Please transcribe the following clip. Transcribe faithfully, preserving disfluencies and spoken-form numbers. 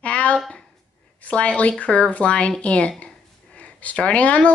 out, slightly curved line in. Starting on the